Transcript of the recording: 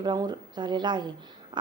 Brown झालेला आहे.